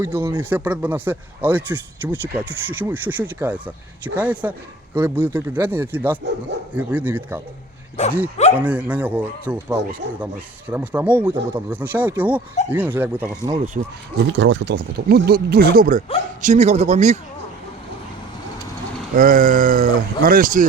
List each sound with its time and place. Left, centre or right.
0.0 s speech: centre
8.5 s speech: centre
14.3 s speech: right
19.1 s speech: right